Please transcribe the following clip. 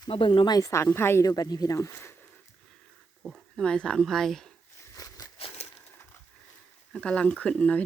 มาเบิ่งหน่อไม้สางไผ่ดูบัดนี้พี่น้อง โอ้ หน่อไม้สางไผ่ มันกำลังขึ้นเนาะ